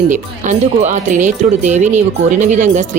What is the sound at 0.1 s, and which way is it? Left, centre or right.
Speech, right.